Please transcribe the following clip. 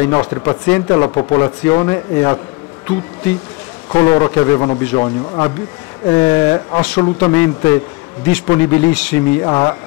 Ai nostri pazienti, alla popolazione e a tutti coloro che avevano bisogno. Assolutamente disponibilissimi a